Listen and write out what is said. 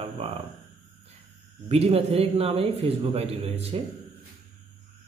BD ম্যাথেটিক নামেই Facebook ID রয়েছে।